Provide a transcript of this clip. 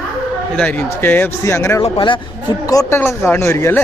ഇതായിരിക്കും. KFC അങ്ങനെയുള്ള പല ഫുഡ് കോർട്ടുകളൊക്കെ കാണുമായിരിക്കും അല്ലേ?